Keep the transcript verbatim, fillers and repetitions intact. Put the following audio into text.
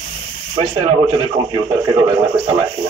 Questa è la voce del computer che governa questa macchina.